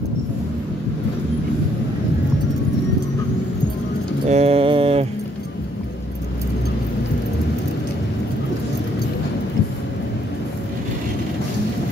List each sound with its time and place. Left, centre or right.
4.3 s mantra: right